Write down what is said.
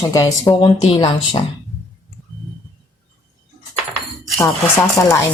Guys, kukunti lang siya. Tapos, sasalain.